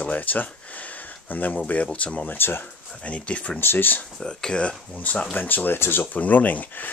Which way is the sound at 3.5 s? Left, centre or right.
Left.